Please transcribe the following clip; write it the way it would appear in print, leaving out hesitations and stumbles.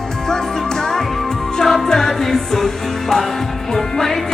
ท่อนสุดท้าย ชอบเธอที่สุดปักหมุดไว้